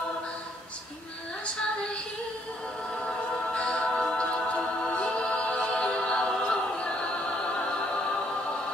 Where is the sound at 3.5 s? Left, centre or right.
Left.